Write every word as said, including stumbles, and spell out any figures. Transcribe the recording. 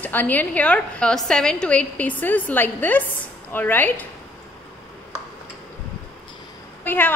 Onion here, uh, seven to eight pieces like this. All right. We have